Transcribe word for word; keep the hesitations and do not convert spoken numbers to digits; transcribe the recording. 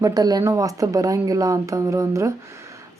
But ಅಲ್ಲೇನೋ ವಾಸ್ತು ಬರೋಂಗಿಲ್ಲ ಅಂತಂದರು ಅಂದರು.